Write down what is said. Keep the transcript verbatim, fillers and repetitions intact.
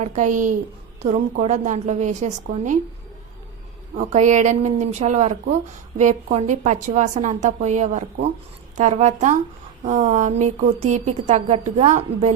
మామిడికాయ తురుము కూడా దాంట్లో వేసేసుకొని ఒక ఏడెనిమిది నిమిషాల వరకు వేపుకోండి, పచ్చివాసన అంతా పోయే వరకు. తర్వాత మీకు తీపికి తగ్గట్టుగా బెల్లం.